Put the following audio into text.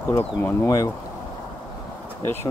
Como nuevo. Es